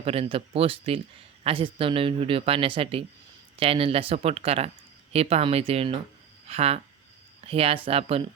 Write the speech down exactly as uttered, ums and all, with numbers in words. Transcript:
पर्यंत पोहोचतील. असेच नवनवीन व्हिडिओ पाहण्यासाठी चॅनलला सपोर्ट करा. हे पहा मैत्रिणींनो, हा हे असं आपण.